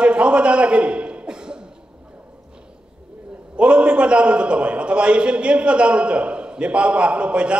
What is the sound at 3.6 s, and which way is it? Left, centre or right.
A man's voice, right.